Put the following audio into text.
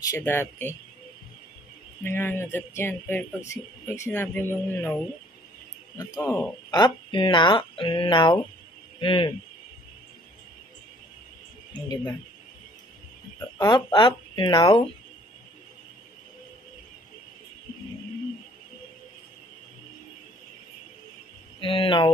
Siya dati. Nangangagat yan. Pero pag sinabi mong no, nako, up, no, no. Di ba? Up, up, no. No.